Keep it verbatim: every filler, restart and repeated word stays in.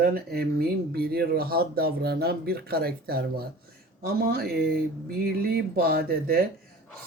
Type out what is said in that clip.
Emin, biri rahat davranan bir karakter var. Ama e, birli badede.